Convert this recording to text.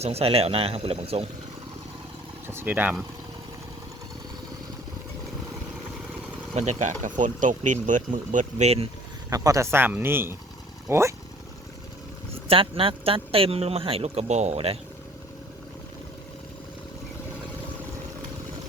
สงสัยแล้วนาเฮาพู้นแหละเบิ่งทรง จั่งสิได้ดำ บรรยากาศกะฝนตกรินเบิดมื้อเบิดเว็น หากพอแต่ส่ำนี้ โอ้ย สิจัดหนักจัดเต็มลงมาให้โลดกะบ่ได๋